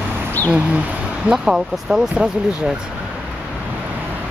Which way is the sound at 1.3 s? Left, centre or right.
Centre.